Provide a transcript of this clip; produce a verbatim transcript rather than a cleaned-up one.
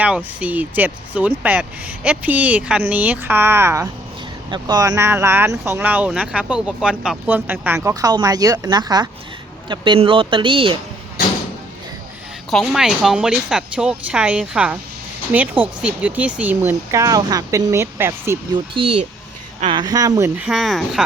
L สี่เจ็ดศูนย์แปด SP คันนี้ค่ะ แล้วก็หน้าร้านของเรานะคะพวกอุปกรณ์ต่อพ่วงต่างๆ ก็เข้ามาเยอะนะคะ จะเป็นโรตารี่ ของใหม่ของบริษัทโชคชัยค่ะ เมตรหกสิบอยู่ที่สี่หมื่นเก้าหากเป็นเมตรแปดสิบอยู่ที่อ่าห้าหมื่นห้าค่ะ